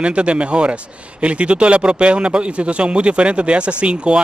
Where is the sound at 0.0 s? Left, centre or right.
Right.